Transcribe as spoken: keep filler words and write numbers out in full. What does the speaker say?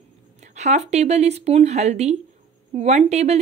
Half table spoon हल्दी, one table.